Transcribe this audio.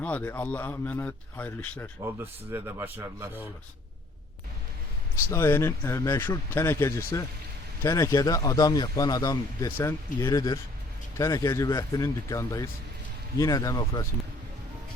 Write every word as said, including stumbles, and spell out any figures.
Hadi Allah'a emanet, hayırlı işler. Oldu, size de başarılar. Sağ olasın. İslahiye'nin e, meşhur tenekecisi, tenekede adam yapan adam desen yeridir. Tenekeci Vehbi'nin dükkandayız. Yine demokrasi.